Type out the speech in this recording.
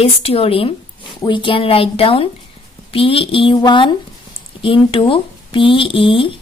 This theorem, we can write down PE1 into PE.